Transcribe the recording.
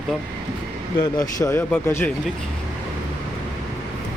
Buradan böyle aşağıya bagaja indik.